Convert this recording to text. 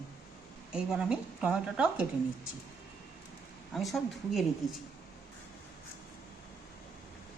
এইবার আমি টমেটোটাও কেটে নিচ্ছি। আমি সব ধুয়ে রেখেছি।